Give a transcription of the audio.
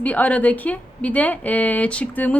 Bir aradaki bir de çıktığımız.